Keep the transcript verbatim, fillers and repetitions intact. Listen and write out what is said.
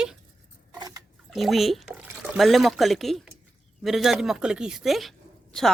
ఇవి మల్లె మొక్కలకి, విరజాజి మొక్కలకి ఇస్తే.